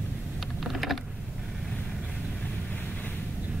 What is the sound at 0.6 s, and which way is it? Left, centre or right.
Mechanisms, centre.